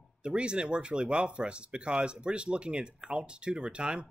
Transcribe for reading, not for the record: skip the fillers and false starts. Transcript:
The reason it works really well for us is because if we're just looking at altitude over time,